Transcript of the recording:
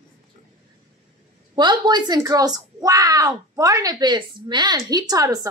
Well, boys and girls, wow, Barnabas, man, he taught us a